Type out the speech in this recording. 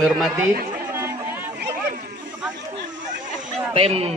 Hormati tim.